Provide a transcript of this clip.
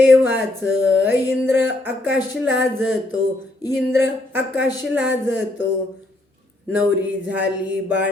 देवाच इंद्र आकाश लाजतो, इंद्र आकाश लाजतो. नवरी झाली बाळ.